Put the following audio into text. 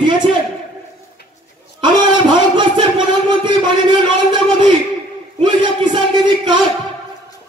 দিয়েছেন? আমার ভারতবর্ষের প্রধানমন্ত্রী মাননীয় নরেন্দ্র মোদী, উনি যে কিষাণ নিধি কার্ড।